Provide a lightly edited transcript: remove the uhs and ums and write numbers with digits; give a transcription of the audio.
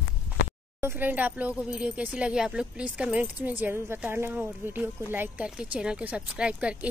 तो फ्रेंड आप लोगों को वीडियो कैसी लगी आप लोग प्लीज़ कमेंट्स में ज़रूर बताना और वीडियो को लाइक करके चैनल को सब्सक्राइब करके।